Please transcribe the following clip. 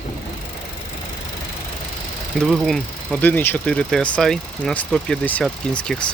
Двигун 1,4 TSI на 150 кінських сил.